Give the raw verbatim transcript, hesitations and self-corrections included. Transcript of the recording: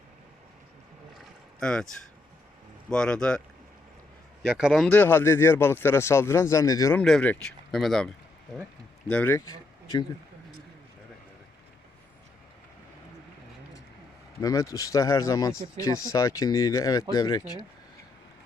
Evet. Bu arada yakalandığı halde diğer balıklara saldıran zannediyorum levrek. Mehmet abi. Levrek mi? Levrek. Çünkü Mehmet Usta her zamanki sakinliğiyle, evet, levrek.